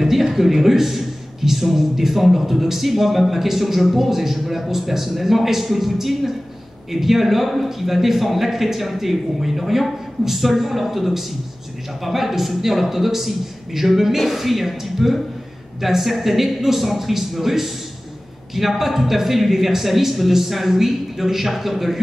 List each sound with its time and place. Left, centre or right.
0.0 s speech: centre